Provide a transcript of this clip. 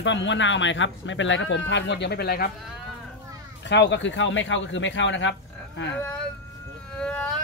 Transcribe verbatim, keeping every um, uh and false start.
ป้าหมูนาวใหม่ครับไม่เป็นไรครับผมพลาดงวดเดียวไม่เป็นไรครับ เข้าก็คือเข้าไม่เข้าก็คือไม่เข้านะครับอ่า